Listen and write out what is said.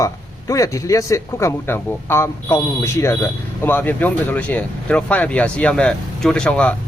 တို့ရဲ့ဒီလျှပ်စစ်ခုခံမှုတန်ဖိုးအားကောင်းမှုမရှိတဲ့အတွက်ဥပမာအပြင်ပြောမယ်ဆိုလို့ရှိရင်ကျွန်တော်5 ampere စီးရမယ့်ကြိုးတစ်ချောင်းက